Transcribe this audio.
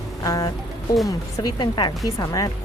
ปุ่มสวิตช์ต่างๆ ที่สามารถ